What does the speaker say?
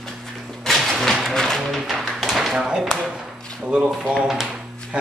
Now I put a little foam